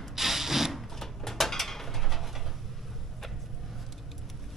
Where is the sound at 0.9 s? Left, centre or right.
Centre.